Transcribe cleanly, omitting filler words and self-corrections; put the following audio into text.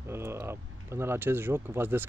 Până la acest joc v-ați descărcat.